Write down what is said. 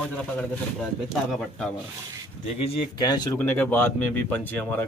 जरा पकड़ के सरफराज भाई तागा पट्टा हमारा। देखिए जी, कैंच रुकने के बाद में भी पंछी हमारा।